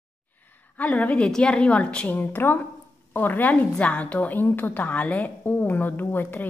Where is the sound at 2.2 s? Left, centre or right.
Left.